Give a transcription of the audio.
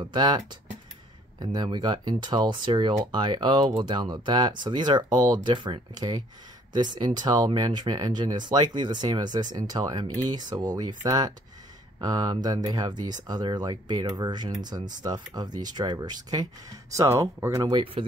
That. And then we got Intel Serial IO. We'll download that. So these are all different, okay? This Intel Management Engine is likely the same as this Intel ME, so we'll leave that. Then they have these other like beta versions and stuff of these drivers, okay? So we're gonna wait for